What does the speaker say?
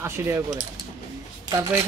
80 টাকা করে। তারপরে।